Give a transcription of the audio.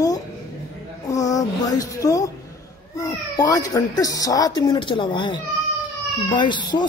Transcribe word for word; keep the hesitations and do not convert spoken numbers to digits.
बाईस सौ पाँच घंटे सात मिनट चला हुआ है, बाईस सौ।